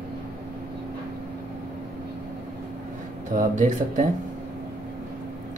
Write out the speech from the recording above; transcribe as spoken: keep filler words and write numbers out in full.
तो आप देख सकते हैं।